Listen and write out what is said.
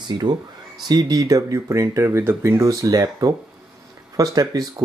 CDW printer with the Windows laptop. First step is go